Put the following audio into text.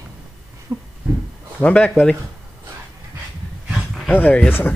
Come on back, buddy. Oh, there he is.